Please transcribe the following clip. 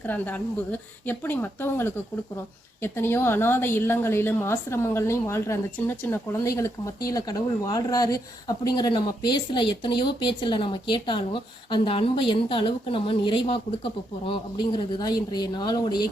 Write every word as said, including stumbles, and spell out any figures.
அந்த அன்பு எப்படி மற்றவங்களுக்கு கொடுக்குறோம்? எத்தனையோ அனாதை இல்லங்களிலும் ஆசிரமங்கள்லையும் வாழ்கிற அந்த சின்ன சின்ன குழந்தைகளுக்கு மத்தியில் கடவுள் வாழ்றாரு அப்படிங்கிற நம்ம பேசல, எத்தனையோ பேச்சில் நம்ம கேட்டாலும் அந்த அன்பை எந்த அளவுக்கு நம்ம நிறைவாக கொடுக்க போகிறோம் அப்படிங்கிறது தான் இன்றைய நாளோடைய.